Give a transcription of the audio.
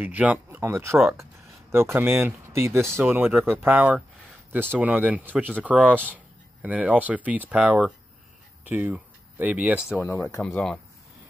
You jump on the truck, they'll come in, feed this solenoid directly with power. This solenoid then switches across, and then it also feeds power to the ABS solenoid when it comes on.